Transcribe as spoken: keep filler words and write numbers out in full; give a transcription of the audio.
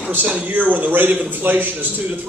Percent a year when the rate of inflation is two to three.